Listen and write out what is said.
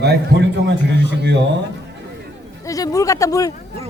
마이크 볼륨 조금만 줄여주시고요. 이제 물 갖다 물.